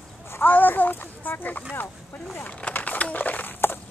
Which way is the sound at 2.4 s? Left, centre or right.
Left.